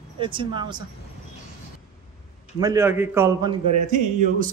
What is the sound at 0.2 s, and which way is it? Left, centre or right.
Speech, centre.